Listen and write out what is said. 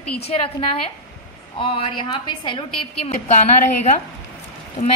पीछे रखना है और यहाँ पे सेलो टेप के चिपकाना रहेगा। तो मैं